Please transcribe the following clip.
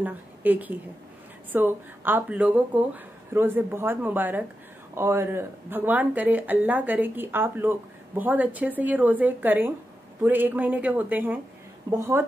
एक ही है। सो आप लोगों को रोज़े बहुत मुबारक और भगवान करे, अल्लाह करे कि आप लोग बहुत अच्छे से ये रोज़े करें। पूरे एक महीने के होते हैं, बहुत।